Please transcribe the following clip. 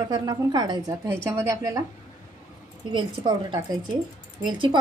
करून आपण काढायचा. आता ह्याच्यामध्ये आपल्याला ही वेलची पावडर टाकायची. वेलची.